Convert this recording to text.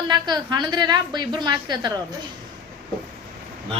ನಾಲ್ಕು ಹಣದ್ರೆರ ಇಬ್ರು ಮಾತು ಕೇಳ್ತಾರ ಅವ್ರು.